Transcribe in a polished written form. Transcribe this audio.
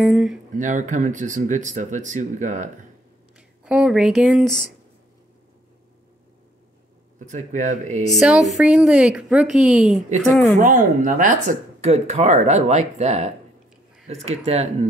Now we're coming to some good stuff. Let's see what we got. Cole Ragans. Looks like we have a... Sal Frelick, rookie. It's a chrome. Now that's a good card. I like that. Let's get that in.